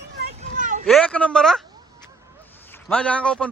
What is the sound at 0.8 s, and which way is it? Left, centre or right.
Speech, centre.